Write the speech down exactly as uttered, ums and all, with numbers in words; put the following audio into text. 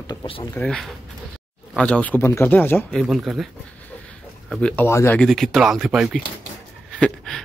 तक परेशान करेगा। आ जाओ उसको बंद कर दे, आ जाओ ये बंद कर दे। अभी आवाज़ आएगी देखिए तड़ाक थी पाइप की।